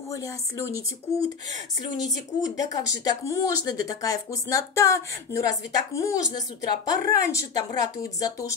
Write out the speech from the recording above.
Оля, слюни текут, слюни текут, да как же так можно, да такая вкуснота, ну разве так можно, с утра пораньше, там ратуют за то,